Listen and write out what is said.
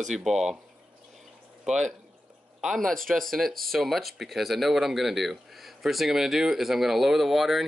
Ball. But I'm not stressing it so much because I know what I'm going to do. First thing I'm going to do is I'm going to lower the water in